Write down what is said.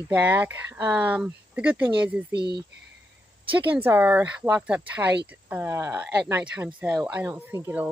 Back. The good thing is the chickens are locked up tight at nighttime, so I don't think it'll